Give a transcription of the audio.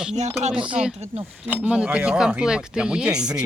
Друзі, У мене такі комплекти є.